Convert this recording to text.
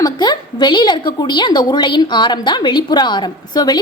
நமக்கு வெளியில இருக்கக்கூடிய அந்த உருளையின் ஆரம் தான் வெளிப்புற ஆரம். ஸோ